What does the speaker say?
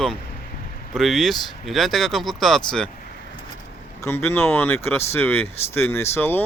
Привіз. І гляньте, яка комплектація. Комбінований красивий стильний салон.